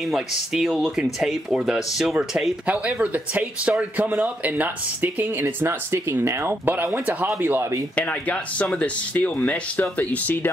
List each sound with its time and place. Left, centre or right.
0.1 s speech: centre; by 5.3 s right
5.4 s speech: right
7.9 s speech: centre